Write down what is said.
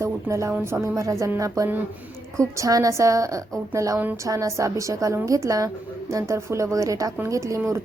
उटणं लावून स्वामी महाराजांना पण खूप छान असा उटणं लावून छान असा अभिषेक घालून घेतला. नंतर फुलं वगैरे टाकून घेतली. मूर्ती.